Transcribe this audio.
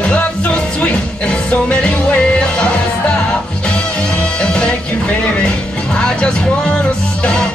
Love so sweet in so many ways. I stop and thank you, baby. I just wanna stop.